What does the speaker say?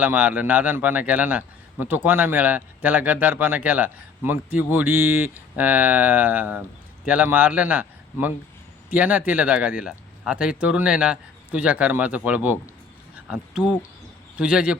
मारलं, नादानपणा केला ना, मग तो कोणा मिळाला? त्याला गद्दारपणा केला, मग ती गोडी त्याला मारलं ना, मग त्यांना तिला दगा दिला. आता ही तरुण आहे ना, तुझ्या कर्माचं फळ भोग आणि तू तुझ्या जे.